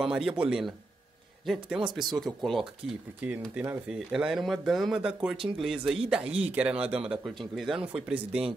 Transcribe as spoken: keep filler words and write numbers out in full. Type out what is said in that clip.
A Maria Bolena. Gente, tem umas pessoas que eu coloco aqui, porque não tem nada a ver. Ela era uma dama da corte inglesa. E daí que era uma dama da corte inglesa? Ela não foi presidente.